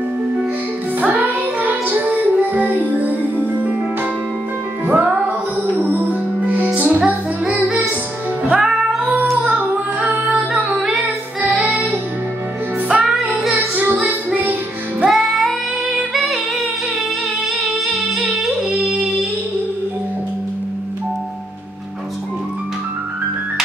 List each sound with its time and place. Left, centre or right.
1.0 s music: right
4.8 s music: right
5.8 s music: right
8.5 s music: centre
10.2 s music: centre
11.6 s music: centre
13.0 s music: centre
14.3 s music: right
15.0 s child singing: centre
16.1 s music: centre
17.8 s music: centre